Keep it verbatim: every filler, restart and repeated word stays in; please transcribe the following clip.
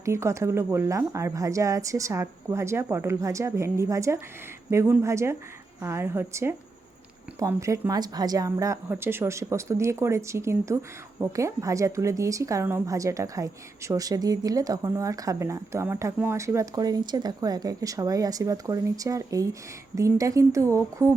কথাগুলো বললাম। আর ভাজা আছে শাক ভাজা, পটল ভাজা, ভেন্ডি ভাজা, বেগুন ভাজা, আর হচ্ছে পমফ্রেট মাছ ভাজা। আমরা হচ্ছে সর্ষে পোস্ত দিয়ে করেছি, কিন্তু ওকে ভাজা তুলে দিয়েছি, কারণ ও ভাজাটা খায়। সর্ষে দিয়ে দিলে তখন ও আর খাবে না। তো আমার ঠাকুমাও আশীর্বাদ করে নিচ্ছে। দেখো একে একে সবাই আশীর্বাদ করে নিচ্ছে। আর এই দিনটা কিন্তু ও খুব।